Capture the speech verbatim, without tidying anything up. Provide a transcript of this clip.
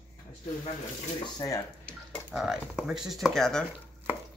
I still remember that. It was really sad. All right, mix this together.